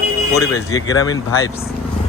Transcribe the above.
পরিবেশ, যে গ্রামীণ ভাইবস।